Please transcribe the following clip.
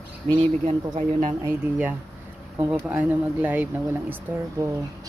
Binibigyan ko kayo ng idea kung paano mag-live na walang istorbo.